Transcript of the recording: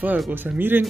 Fuck, o sea, miren.